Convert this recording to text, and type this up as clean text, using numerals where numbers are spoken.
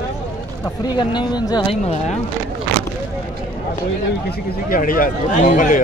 तफरी करने में भी इनसे सही मज़ा आया। कोई कोई किसी किसी की हाड़ी आती है।